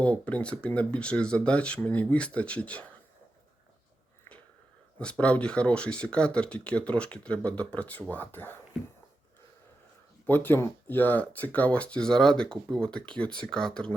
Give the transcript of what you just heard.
В принципі, на більшість задач мені вистачить. Насправді хороший секатор, тільки трошки треба допрацювати. Потім я цікавості заради купив отакий от секатор.